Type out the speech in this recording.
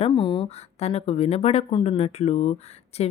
తనకు వినబడకుండునట్లు.